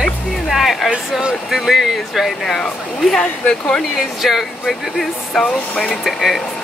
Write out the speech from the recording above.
Lexi and I are so delirious right now. We have the corniest jokes, but it is so funny to us.